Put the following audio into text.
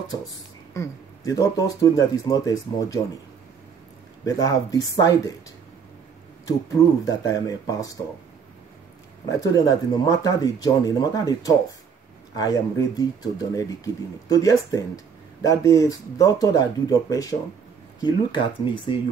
Doctors. The doctors told me that it's not a small journey, but I have decided to prove that I am a pastor. And I told them that no matter the journey, no matter the tough, I am ready to donate the kidney. To the extent that the doctor that do the operation, he looked at me, say, you